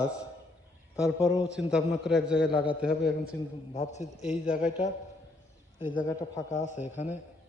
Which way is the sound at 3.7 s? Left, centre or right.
Left.